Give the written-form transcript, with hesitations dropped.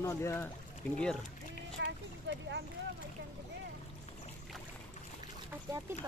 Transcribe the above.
No, dia pinggir. Dikasih juga diambil sama ikan gede. Hati-hati.